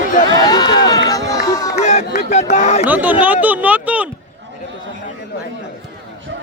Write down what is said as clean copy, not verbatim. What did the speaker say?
নতুন নতুন নতুন।